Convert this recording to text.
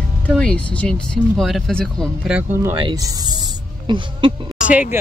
Então é isso, gente. Simbora fazer compra com nós. Chegamos.